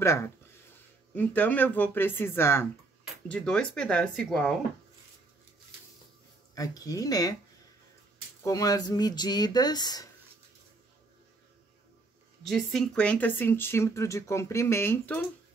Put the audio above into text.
Então, eu vou precisar de dois pedaços igual aqui, né? Com as medidas de 50 centímetros de comprimento.